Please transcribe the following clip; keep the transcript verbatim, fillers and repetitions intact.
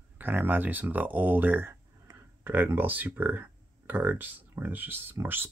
Kind of reminds me of some of the older Dragon Ball Super cards where there's just more